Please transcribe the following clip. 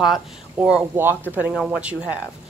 Pot or a wok, depending on what you have.